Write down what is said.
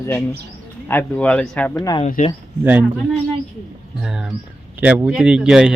મજાની આદુ વાળી ચા બનાવે છે. હા, કેપ ઉતરી ગયો છે.